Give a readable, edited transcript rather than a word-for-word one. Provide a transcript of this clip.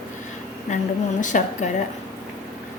2-3 ശർക്കര.